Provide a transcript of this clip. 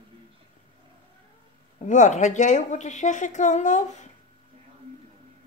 Wat, had jij ook wat te zeggen, Gandalf?